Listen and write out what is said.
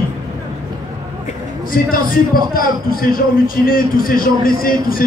C'est insupportable, tous ces gens mutilés, tous ces gens blessés, tous ces